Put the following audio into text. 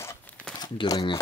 Getting